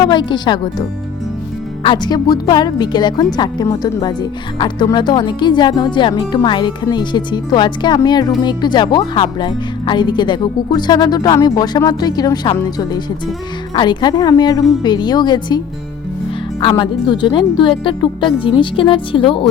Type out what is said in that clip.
সবাইকে স্বাগত। আজকে বুধবার বিকেল এখন 4টে মতন বাজে। আর তোমরা তো অনেকেই জানো যে আমি একটু মায়ের এখানে এসেছি। তো আজকে আমি আর রুমে একটু যাব হাবড়ায়। আর এদিকে দেখো কুকুর ছানা দুটো আমি বসা মাত্রই কিরম সামনে চলে এসেছে। আর এখানে আমি আর রুমি বেরিয়েও গেছি। আমাদের দুজনের দু একটা টুকটাক জিনিস কেনার ছিল, ওই।